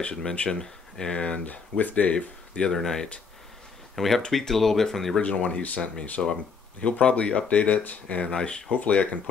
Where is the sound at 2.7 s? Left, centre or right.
Centre.